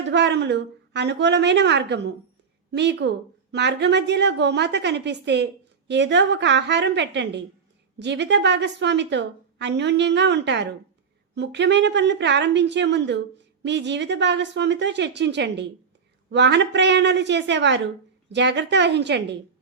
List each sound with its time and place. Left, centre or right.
0.1 s a woman's voice: right